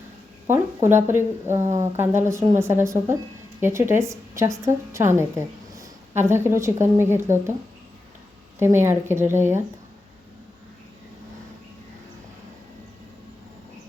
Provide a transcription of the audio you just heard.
पण कोल्हापुरी कांदा लसूण मसाल्यासोबत याची टेस्ट जास्त छान येते. अर्धा किलो चिकन मी घेतलं होतं, ते मी ॲड केलेलं आहे यात.